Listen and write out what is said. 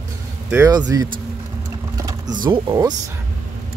Der sieht so aus.